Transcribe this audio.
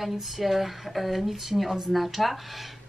Nic się nie odznacza.